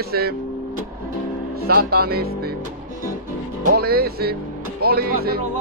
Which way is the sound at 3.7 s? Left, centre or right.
Right.